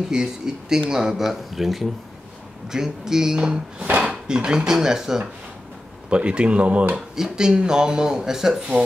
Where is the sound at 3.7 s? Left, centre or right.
Right.